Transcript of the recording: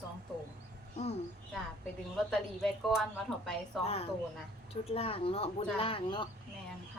สองตัว อืม จ้ะไปดึงลอตเตอรี่ไว้ก่อนว่าเถาไปสองตัวนะ ชุดล่างเนาะบนล่างเนาะ แม่นค่ะ